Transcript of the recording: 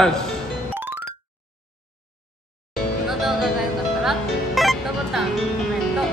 この動画が良かったらグッドボタン、コメント。